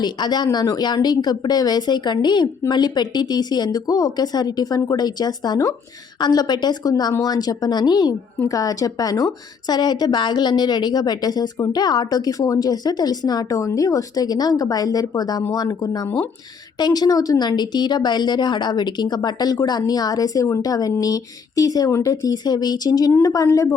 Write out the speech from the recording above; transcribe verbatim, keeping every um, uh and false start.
అదే అన్నాను, ఏమండి ఇంక ఇప్పుడే వేసేయకండి, మళ్ళీ పెట్టి తీసి ఎందుకు, ఒకేసారి టిఫిన్ కూడా ఇచ్చేస్తాను, అందులో పెట్టేసుకుందాము అని చెప్పనని ఇంకా చెప్పాను. సరే అయితే బ్యాగులన్నీ రెడీగా పెట్టేసేసుకుంటే ఆటోకి ఫోన్ చేస్తే తెలిసిన ఆటో ఉంది, వస్తే గిన ఇంకా బయలుదేరిపోదాము అనుకున్నాము. టెన్షన్ అవుతుందండి తీరా బయలుదేరే హడావిడికి. ఇంకా బట్టలు కూడా అన్నీ ఆరేసే ఉంటే అవన్నీ తీసే ఉంటే తీసేవి, చిన్న చిన్న పనులే.